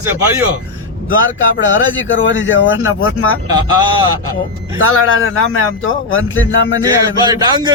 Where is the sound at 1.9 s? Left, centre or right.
Left.